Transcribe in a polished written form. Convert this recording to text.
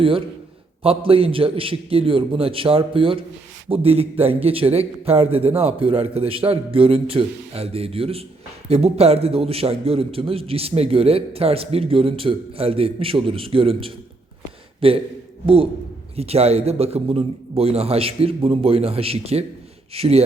Patlayınca ışık geliyor, buna çarpıyor. Bu delikten geçerek perdede ne yapıyor arkadaşlar? Görüntü elde ediyoruz. Ve bu perdede oluşan görüntümüz cisme göre ters bir görüntü elde etmiş oluruz. Görüntü. Ve bu hikayede bakın bunun boyuna H1, bunun boyuna H2. Şuraya